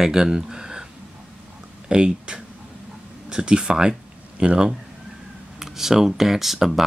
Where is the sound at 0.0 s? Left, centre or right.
Centre.